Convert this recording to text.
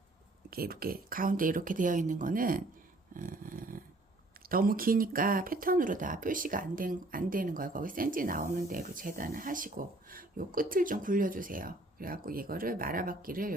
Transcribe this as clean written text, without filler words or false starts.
이렇게 가운데 이렇게 되어 있는 거는 너무 기니까 패턴으로 다 표시가 안 되는 거예요. 거기 센치 나오는 대로 재단을 하시고 요 끝을 좀 굴려주세요. 그래갖고 이거를 말아박기를.